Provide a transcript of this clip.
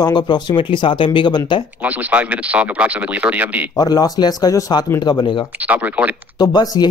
Song approximately 7 MB का बनता है। Lossless 5 minutes song approximately 30 MB. और लॉसलेस का जो 7 मिनट का बनेगा। Stop recording. तो बस यही।